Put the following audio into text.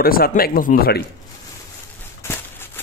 के साथ में एकदम सुंदर साड़ी।